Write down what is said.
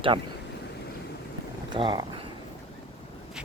จันทร์ ก็